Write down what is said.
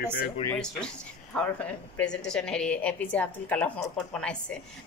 Prepare কৰি আহিছোঁ। Presentation হেৰি APJ Abdul কালামৰ ওপৰত বনাইছে।